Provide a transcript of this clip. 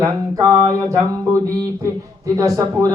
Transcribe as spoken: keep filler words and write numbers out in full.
લંકાય જંબુદીપે ત્રિદશપુર.